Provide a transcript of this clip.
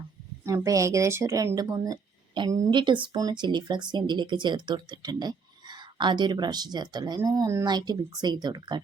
അപ്പോൾ ഏകദേശം ഒരു 2 teaspoon chilli flakes ഇതിലേക്ക് ചേർത്ത് കൊടുത്തിട്ടുണ്ട്. ആദ്യം ഒരു പ്രാവശ്യം ചേർത്തുള്ളൂ. അതിന് നന്നായിട്ട് മിക്സ് ചെയ്ത് കൊടുക്കാം.